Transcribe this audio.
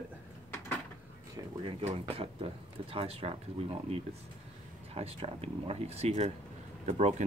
Okay, we're gonna go and cut the tie strap because we won't need this tie strap anymore. You can see here the broken.